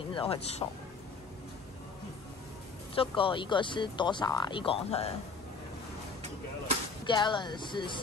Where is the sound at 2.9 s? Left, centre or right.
Centre.